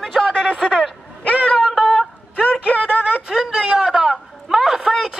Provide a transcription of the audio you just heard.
Mücadelesidir. İran'da, Türkiye'de ve tüm dünyada Mahsa için.